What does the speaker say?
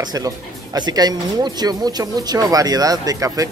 Así que hay mucho, mucho, mucha variedad de café.